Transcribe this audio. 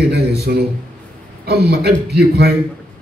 Ɛda yɛn so no ama abue kwan.